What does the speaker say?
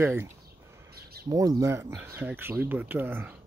Okay, more than that actually, but